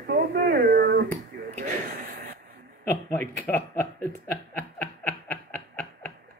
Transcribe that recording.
Come here. Oh my God.